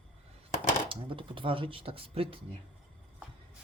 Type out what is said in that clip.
Jakby to podważyć tak sprytnie.